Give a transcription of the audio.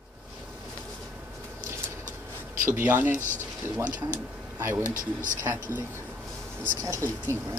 To be honest, this one time I went to this Catholic thing, right?